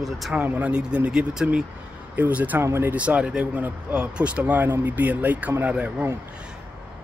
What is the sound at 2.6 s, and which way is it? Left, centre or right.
Speech, right.